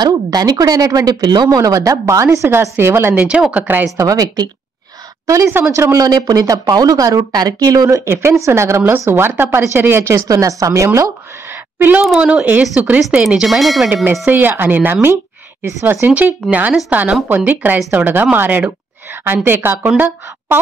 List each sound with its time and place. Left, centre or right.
0.0 s a woman's voice: right
3.3 s a woman's voice: centre
3.9 s a woman's voice: right
5.9 s a woman's voice: right
8.0 s a woman's voice: right
11.4 s a sound: right
12.2 s a woman's voice: centre
13.2 s speech: centre
14.2 s a woman's voice: right
16.1 s a woman's voice: centre